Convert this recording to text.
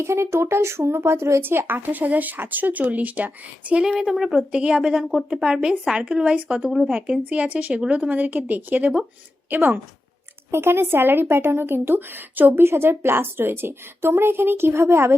এখানে টোটাল শূন্যপদ রয়েছে 28,740টা। ছেলে মেয়ে তোমরা প্রত্যেকেই আবেদন করতে পারবে। সার্কেল ওয়াইজ কতগুলো ভ্যাকেন্সি আছে সেগুলো তোমাদেরকে দেখিয়ে দেবো এবং এখানে স্যালারি প্যাটার্নও কিন্তু 24,000 প্লাস রয়েছে। তোমরা এখানে কিভাবে আবেদন